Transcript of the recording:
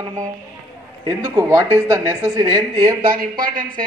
మనము ఎందుకు, what is the necessity, ఏం దాని ఇంపార్టెన్స్?